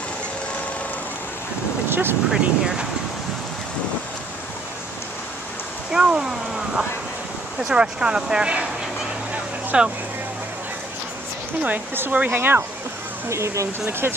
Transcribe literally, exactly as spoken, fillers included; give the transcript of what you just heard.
It's just pretty here. Yum! There's a restaurant up there. So, anyway, this is where we hang out in the evenings, and the kids